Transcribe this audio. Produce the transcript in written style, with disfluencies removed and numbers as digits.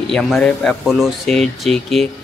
MRF, Apollo, Set, JK.